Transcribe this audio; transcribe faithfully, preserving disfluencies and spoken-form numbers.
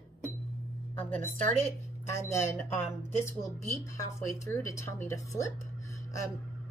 I'm gonna start it, and then um, this will beep halfway through to tell me to flip. Um,